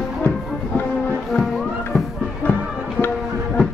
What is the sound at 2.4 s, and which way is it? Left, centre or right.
Music, left.